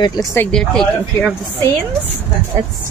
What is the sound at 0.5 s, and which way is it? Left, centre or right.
Speech, centre.